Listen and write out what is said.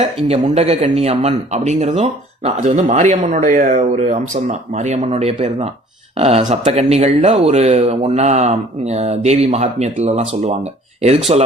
இங்க முண்டக கன்னி அம்மன் அப்படிங்கிறதும் அது வந்து மாரியம்மனுடைய ஒரு அம்சம்தான், மாரியம்மனுடைய பேர் தான். சப்த கன்னிகள்ல ஒரு ஒன்னா தேவி மகாத்மியத்துலலாம் சொல்லுவாங்க. எதுக்கு சொல்ல